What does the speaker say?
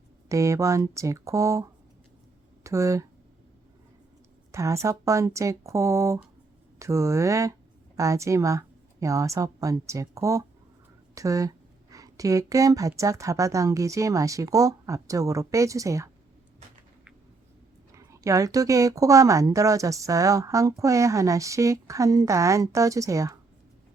네 번째 코, 둘, 다섯 번째 코, 둘, 마지막 여섯 번째 코, 둘. 뒤에 끈 바짝 잡아당기지 마시고 앞쪽으로 빼주세요. 12개의 코가 만들어졌어요. 한 코에 하나씩 한 단 떠주세요.